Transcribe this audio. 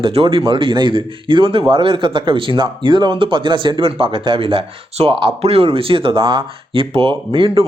இந்த ஜோடி மறுபடியும் இணையுது. இது வந்து வரவேற்கத்தக்க விஷயம் தான். இதில் வந்து பார்த்தீங்கன்னா சென்டிமெண்ட் பார்க்க தேவையில்லை. ஸோ அப்படி ஒரு விஷயத்தை தான் இப்போது மீண்டும்.